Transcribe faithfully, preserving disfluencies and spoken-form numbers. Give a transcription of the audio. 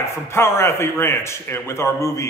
From Power Athlete Ranch and with our movie.